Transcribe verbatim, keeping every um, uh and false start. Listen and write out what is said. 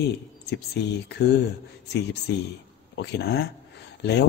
สิบสี่คือ สี่สิบสี่ โอเคนะ แล้ว